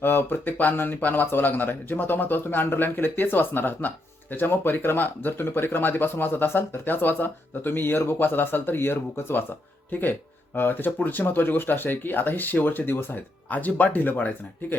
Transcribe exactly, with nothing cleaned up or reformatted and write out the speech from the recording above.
प्रत्येक पान आणि पान वाचावं लागणार आहे. जे महत्त्व महत्त्वाचं तुम्ही अंडरलाईन केले तेच वाचणार आहात ना. त्याच्यामुळे परिक्रमा जर तुम्ही परिक्रमा आधीपासून वाचत असाल तर त्याच वाचा, जर तुम्ही इयर बुक वाचत असाल तर इयर बुकच वाचा. ठीक आहे. त्याच्या पुढची महत्त्वाची गोष्ट अशी आहे की आता हे शेवटचे दिवस आहेत, अजिबात ढिलं पाडायचं नाही. ठीक आहे.